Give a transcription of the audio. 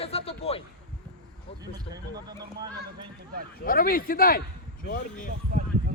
За тобою. Дімочка, йому треба нормально, легенько дати. Горовий, сідай! Чорні.